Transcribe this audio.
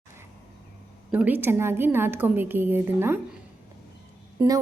ನೋಡಿ, ಚೆನ್ನಾಗಿ ನಾದ್ಕೊಬೇಕು ಈಗ ಇದನ್ನು. ಇನ್ನು.